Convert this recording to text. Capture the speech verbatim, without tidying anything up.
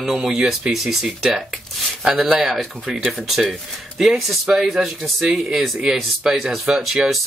Normal U S P C C deck, and the layout is completely different too. The Ace of Spades, as you can see, is the Ace of Spades. It has Virtuoso.